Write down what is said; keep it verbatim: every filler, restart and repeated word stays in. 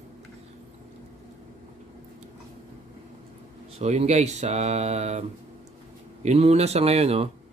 So yun guys, uh, yun muna sa ngayon, no.